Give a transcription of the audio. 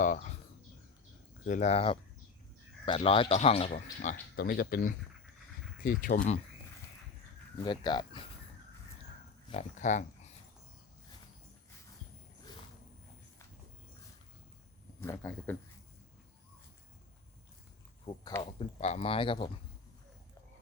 คือละ800ต่อห้องครับผมตรงนี้จะเป็น ที่ชม บรรยากาศ ด้านข้าง ด้านข้างจะเป็น ภูเขาเป็นป่าไม้ครับผม